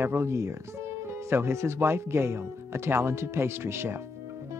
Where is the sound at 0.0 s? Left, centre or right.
Right.